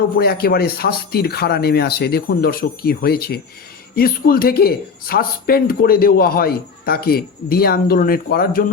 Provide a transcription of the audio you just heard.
উপরে একেবারে শাস্তির খাড়া নেমে আসে। দেখুন দর্শক কি হয়েছে, স্কুল থেকে সাসপেন্ড করে দেওয়া হয় তাকে ডিএ আন্দোলনের করার জন্য।